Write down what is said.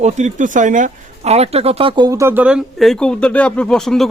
অতিরিক্ত চাই না। আর একটা কথা, কবুতর ধরেন এই কবুতরটাই আপনি পছন্দ।